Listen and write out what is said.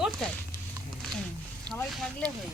সবাই থাকলে হয়ে।